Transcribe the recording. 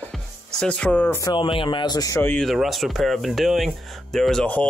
Since we're filming, I might as well show you the rust repair I've been doing. There was a hole.